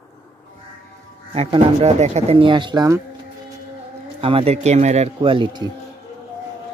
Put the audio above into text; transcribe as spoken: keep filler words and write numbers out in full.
এখন আমরা দেখাতে নিয়ে আসলাম আমাদের ক্যামেরার কোয়ালিটি।